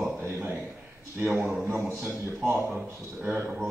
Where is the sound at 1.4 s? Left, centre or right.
Centre.